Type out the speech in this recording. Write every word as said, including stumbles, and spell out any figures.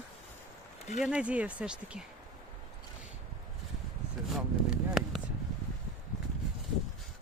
Є надія все ж таки. Сигнал не міняється.